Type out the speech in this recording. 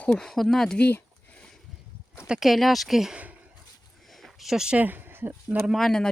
Одна-дві таке ляшки, що ще нормальне.